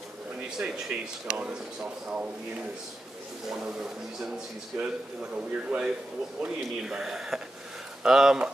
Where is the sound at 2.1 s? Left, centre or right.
Centre.